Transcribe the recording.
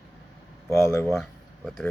Палива.